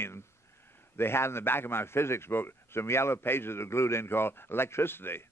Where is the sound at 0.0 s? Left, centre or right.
Left.